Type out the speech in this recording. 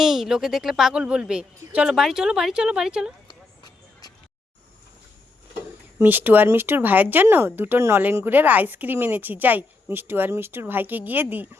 এই লোকে দেখলে পাগল বলবে। চলো বাড়ি চলো, বাড়ি চলো, বাড়ি চলো। মিষ্টু আর মিষ্টুর ভাইয়ের জন্য দুটো নলেন গুড়ের আইসক্রিম এনেছি, যাই মিষ্টু আর মিষ্টুর ভাইকে গিয়ে দিই।